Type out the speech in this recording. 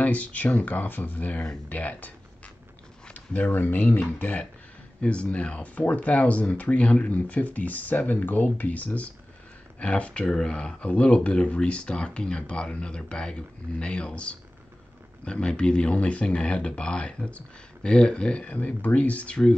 Nice chunk off of their debt. Their remaining debt is now 4,357 gold pieces. After a little bit of restocking, I bought another bag of nails. That might be the only thing I had to buy. They breezed through.